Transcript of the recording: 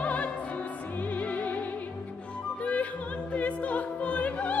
Anzusehen. Die Hand ist doch voll.